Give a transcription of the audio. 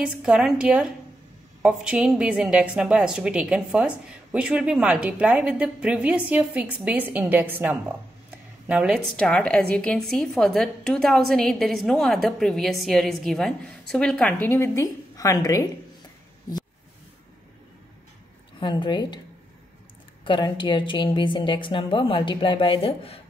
Is current year of chain base index number has to be taken first, which will be multiplied with the previous year fixed base index number. Now let's start. As you can see, for the 2008 there is no other previous year is given. So we'll continue with the 100. 100 current year chain base index number multiply by the